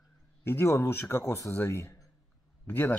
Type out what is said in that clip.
Иди он лучше кокоса зови. Где наш?